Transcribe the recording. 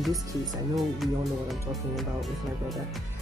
This case, I know we all know what I'm talking about with my brother.